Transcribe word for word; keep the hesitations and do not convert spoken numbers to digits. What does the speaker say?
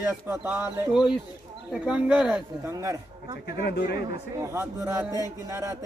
अस्पताल तो इस एकंगर है सर। एकंगर है। अच्छा, कितना दूर है इधर से? वहाँ तो रहते हैं कि ना रहते।